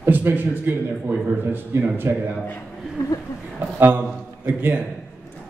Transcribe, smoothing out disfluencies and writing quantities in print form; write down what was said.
I just make sure it's good in there for you first. I just, check it out. Again,